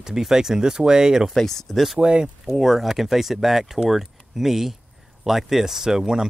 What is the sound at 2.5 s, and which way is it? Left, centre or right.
Speech, centre.